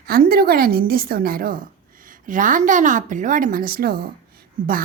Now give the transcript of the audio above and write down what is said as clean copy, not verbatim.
అందరూ కూడా నిందిస్తున్నారో, రాను రాను ఆ పిల్లవాడి మనసులో.